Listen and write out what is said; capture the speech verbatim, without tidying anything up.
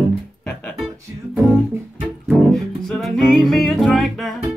What you think? Said I need me a drink now.